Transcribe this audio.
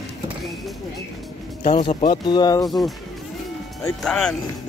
Están los zapatos, ¿verdad? Ahí están.